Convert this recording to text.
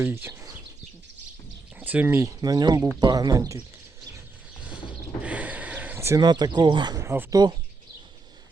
Це мій, на ньому був поганенький. Ціна такого авто.